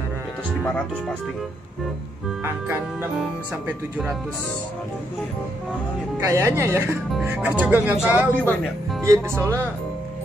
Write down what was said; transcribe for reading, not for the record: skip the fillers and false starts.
Di atas 500 pasti. Angka 6 sampai 700. Mahal juga ya. Mahal ya. Kayaknya ya. Gue juga nggak tahu, Bang. Lebih, ya? Iya, soalnya.